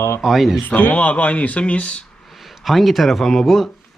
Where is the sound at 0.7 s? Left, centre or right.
Left.